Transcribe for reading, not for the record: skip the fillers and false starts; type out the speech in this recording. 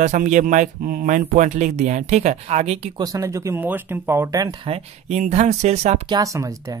हम ये main point लिख दिए हैं, ठीक है। आगे की क्वेश्चन है जो कि मोस्ट इंपॉर्टेंट है, ईंधन सेल से आप क्या समझते हैं?